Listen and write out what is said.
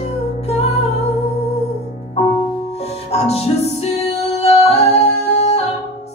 You go. I just feel lost.